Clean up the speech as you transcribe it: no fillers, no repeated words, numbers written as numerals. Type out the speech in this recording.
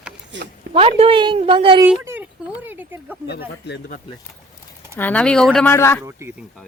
What doing Bangari? ಪತ್ಲೆ ಎಂದು ಪತ್ಲೆ. ನಾವೀಗ ಊಟ ಮಾಡುವ. ಒಟ್ಟಿಗೆ ತಿಂಕಾವೆ.